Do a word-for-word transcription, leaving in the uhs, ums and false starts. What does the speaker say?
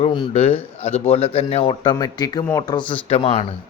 ഉണ്ട്. അതുപോലെ തന്നെ ഓട്ടോമാറ്റിക് മോട്ടോർ സിസ്റ്റമാണ്.